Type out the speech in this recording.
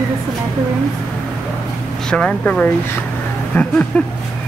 The Samantha Race. Samantha Race.